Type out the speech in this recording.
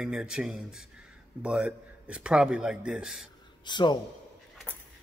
Their chains, but it's probably like this. So.